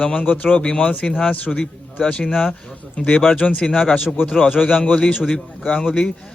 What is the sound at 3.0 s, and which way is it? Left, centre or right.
Speech, left.